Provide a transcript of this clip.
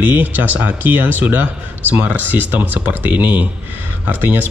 Cas aki yang sudah smart system seperti ini. Artinya.